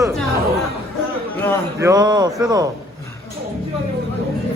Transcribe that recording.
야, 세다.